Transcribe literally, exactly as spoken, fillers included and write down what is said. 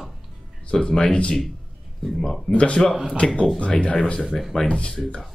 そうです。毎日。まあ、昔は結構書いてありましたよね。毎日というか。